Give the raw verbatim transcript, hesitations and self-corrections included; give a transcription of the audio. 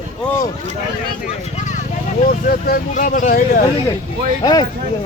ও। মোর যেতে মোটা বেটা। এই।